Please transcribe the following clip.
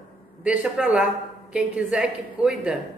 Deixa pra lá. Quem quiser que cuida.